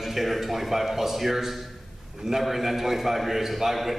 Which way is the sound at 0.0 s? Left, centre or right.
Centre.